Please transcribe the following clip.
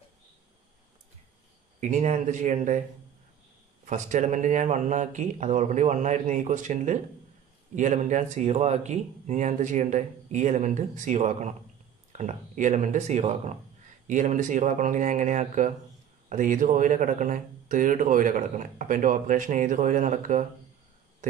ഇനി ഞാൻ എന്ത് ചെയ്യണ്ടേ? ഫസ്റ്റ് എലമെൻറ്റ് ഞാൻ 1 ആക്കി, അത് ഓൾറെഡി 1 ആയിരുന്നു ഈ ക്വസ്റ്റ്യനിൽ. ഈ എലമെൻറ്റ് ഞാൻ 0 ആക്കി. ഇനി ഞാൻ എന്ത് ചെയ്യണ്ടേ? ഈ എലമെൻറ്റ് 0 ആക്കണം. കണ്ട, ഈ എലമെൻറ്റ് 0 ആക്കണം. ഈ എലമെൻറ്റ് 0 ആക്കണമെങ്കിൽ ഞാൻ എങ്ങനെയാക്കുക? അത് ഏത് റോയിലാണ് കിടക്കണേ? തേർഡ് റോയിലാണ് കിടക്കണേ. അപ്പോൾ എന്റെ ഓപ്പറേഷൻ ഏത് റോയിലാണ് നടക്കുക?